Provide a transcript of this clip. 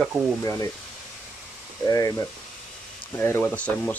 Kuumia, niin ei me ei ruveta semmoista.